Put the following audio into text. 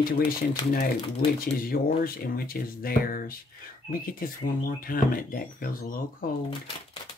Intuition to know which is yours and which is theirs. Let me get this one more time. That deck feels a little cold.